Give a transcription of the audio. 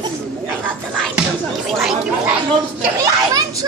I love the light. Give me light, give me light, give me light.